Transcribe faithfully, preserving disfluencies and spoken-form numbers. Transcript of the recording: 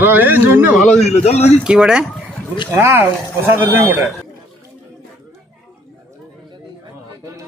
এই জন্য ভালো দিল, চল দেখি। কি বটে? হ্যাঁ, প্রসাদের বটে।